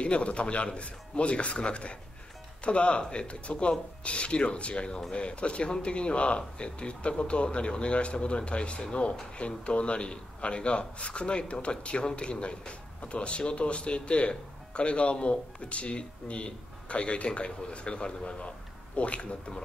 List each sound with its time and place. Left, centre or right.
0.0 s a man's voice: left